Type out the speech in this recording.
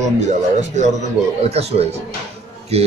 Mirar, la verdad es que ahora tengo. El caso es que